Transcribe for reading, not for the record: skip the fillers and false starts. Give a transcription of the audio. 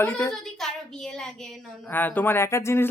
যদি কারো বিয়ে লাগে ননদ। হ্যাঁ, তোমার একার জিনিস।